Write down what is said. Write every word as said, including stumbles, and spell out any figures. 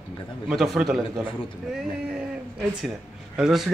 Με το φρούτο λέτε τώρα. Με το φρούτο, ναι. Ε, έτσι είναι. Θα δώσω.